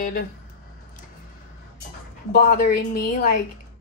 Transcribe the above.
Bothering me. Like,